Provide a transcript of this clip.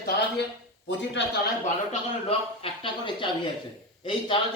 তালা দিয়ে প্রতিটা তালায় 12টা করে লক, একটা করে চাবি আছে। এই তালা।